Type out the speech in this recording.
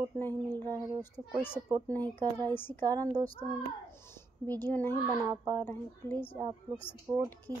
नहीं मिल रहा है दोस्तों, कोई सपोर्ट नहीं कर रहा है, इसी कारण दोस्तों हम वीडियो नहीं बना पा रहे हैं। प्लीज़ आप लोग सपोर्ट कीजिए।